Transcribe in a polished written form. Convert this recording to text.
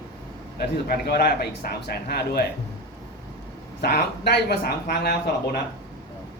และที่สำคัญก็ได้ไปอีก 350,000ด้วย ได้มา 3 ครั้งแล้วสำหรับโบนัส